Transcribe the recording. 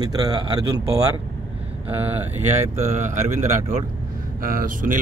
मित्र अर्जुन पवार, हे आहेत अरविंद राठोड, सुनील.